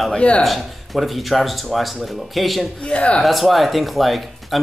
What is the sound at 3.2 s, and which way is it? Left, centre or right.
Speech, centre.